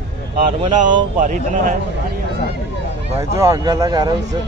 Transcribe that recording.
हार में ना हो, भारी इतना है। भाई जो आंगा लगा रहा है उससे।